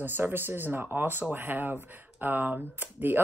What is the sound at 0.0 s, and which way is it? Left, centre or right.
Speech, right.